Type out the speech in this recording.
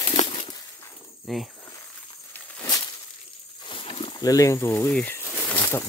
Nih. Keliling tuh, wih, mantap.